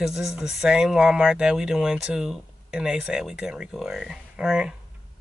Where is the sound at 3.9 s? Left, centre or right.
Centre.